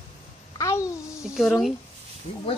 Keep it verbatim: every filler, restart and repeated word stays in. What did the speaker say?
Iki urung iki. Wis.